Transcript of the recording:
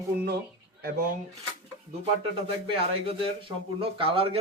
সম্পূর্ণ, এবং দুপাট্টাটা থাকবে 2.5 গজের সম্পূর্ণ কালার।